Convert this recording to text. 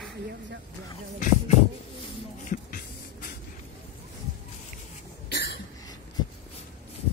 Я взяла.